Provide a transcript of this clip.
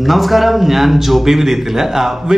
നമസ്കാരം, ഞാൻ ജോബി വിധേയത്തില്.